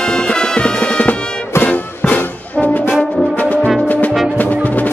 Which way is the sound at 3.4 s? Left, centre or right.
Left.